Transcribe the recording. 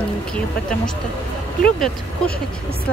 Потому что любят кушать.